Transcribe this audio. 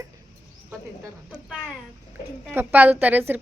ಪಪ್ಪ ಅದು ತರಸ್ರಿ.